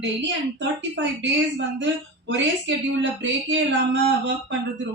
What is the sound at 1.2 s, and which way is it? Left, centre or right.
A woman's voice, right.